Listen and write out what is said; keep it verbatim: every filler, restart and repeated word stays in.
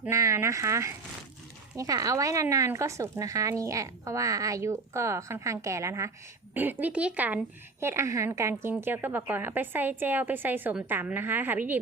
นานะคะ นี่ค่ะ เอาไว้นานๆก็สุกนะคะนี่เพราะว่าอายุก็ค่อนข้างแก่แล้วนะคะ วิธีการเฮ็ดอาหารการกินเกี่ยวกับบักกอกเอาไปใส่แจ่วไปใส่ส้มตำนะคะค่ะวิธี